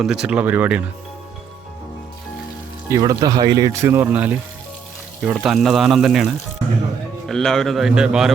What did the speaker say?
ബന്ധിച്ചിട്ടുള്ള പരിപാടിയാണ്. ഇവിടുത്തെ ഹൈലൈറ്റ്സ് എന്ന് പറഞ്ഞാൽ ഇവിടുത്തെ അന്നദാനം തന്നെയാണ്. എല്ലാവരും അതിന്റെ.